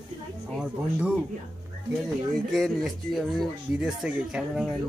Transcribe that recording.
আমার বন্ধু, ঠিক আছে, একে নিয়ে এসেছি আমি বিদেশ থেকে ক্যামেরাম্যান।